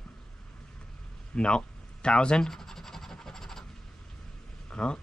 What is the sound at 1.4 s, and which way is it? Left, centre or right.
Speech, left.